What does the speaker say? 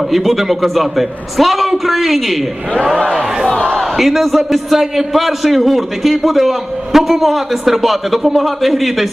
І будемо казати: Слава Україні! І не за сцені перший гурт, який буде вам допомагати стрибати, допомагати грітись.